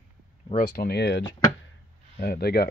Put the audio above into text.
Rust on the edge. They got